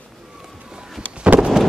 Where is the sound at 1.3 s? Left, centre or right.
Right.